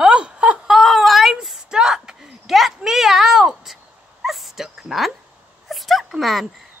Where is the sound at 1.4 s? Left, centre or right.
Centre.